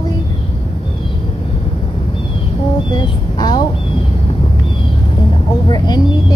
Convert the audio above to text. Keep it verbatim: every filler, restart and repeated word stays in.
Pull this out and over anything.